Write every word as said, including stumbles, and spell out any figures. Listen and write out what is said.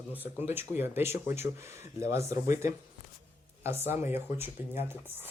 Одну секундочку, я дещо хочу для вас зробити. А саме я хочу підняти.